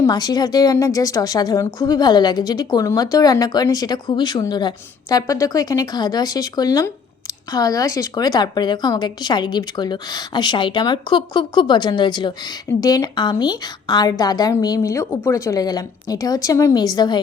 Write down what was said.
মাসির হাতের রান্না জাস্ট অসাধারণ, খুবই ভালো লাগে। যদি কোনো মতেও রান্না করে না সেটা খুবই সুন্দর হয়। তারপর দেখো এখানে খাওয়া দাওয়া শেষ করলাম। খাওয়া দাওয়া শেষ করে তারপরে দেখো আমাকে একটা শাড়ি গিফট করলো, আর শাড়িটা আমার খুব খুব খুব পছন্দ হয়েছিলো। দেন আমি আর দাদার মেয়ে মিলে উপরে চলে গেলাম। এটা হচ্ছে আমার মেজদা ভাই।